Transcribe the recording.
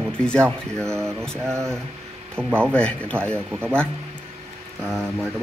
Một video thì nó sẽ thông báo về điện thoại của các bác. Và mời các